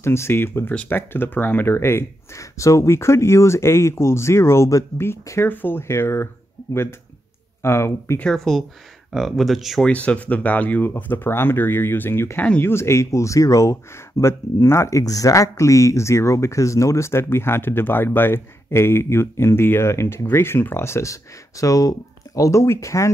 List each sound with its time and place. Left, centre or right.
0.0 s speech: left
8.2 s speech: centre
9.8 s speech: centre; by 23.1 s left